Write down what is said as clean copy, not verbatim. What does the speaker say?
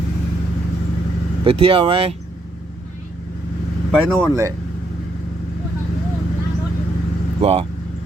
ไปเที่ยวไหม ไปโน่นแหละ บ่